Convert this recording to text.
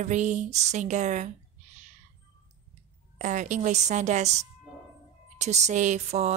Every single English sentence to say for.